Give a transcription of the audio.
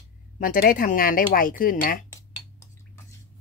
มันจะได้ทำงานได้ไวขึ้นนะ